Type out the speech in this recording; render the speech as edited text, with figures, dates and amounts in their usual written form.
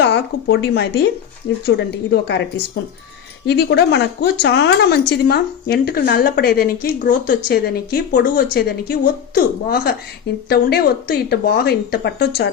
ఆకు పొడి మా ఇది. ఇది చూడండి, ఇది ఒక అర టీ స్పూన్. ఇది కూడా మనకు చాలా మంచిది మా. ఎంటుకలు నల్లపడేదానికి, గ్రోత్ వచ్చేదానికి, పొడుగు వచ్చేదానికి, ఒత్తు బాగా ఇంత ఉండే ఒత్తు ఇట్ట బాగా ఇంత పట్టొచ్చు.